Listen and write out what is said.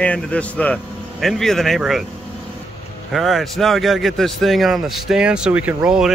And this the envy of the neighborhood. All right, so now we got to get this thing on the stand so we can roll it.